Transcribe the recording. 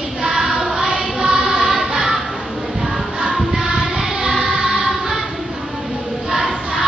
Ikaw ay bata, wala kang nalalaman. Ka sa